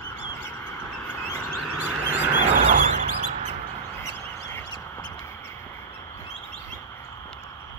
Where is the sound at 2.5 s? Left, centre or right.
Right.